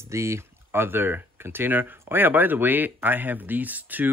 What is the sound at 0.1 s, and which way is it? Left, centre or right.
Speech, centre.